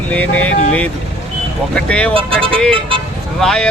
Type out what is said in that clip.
లేనే లేదు. ఒకటే ఒకటి.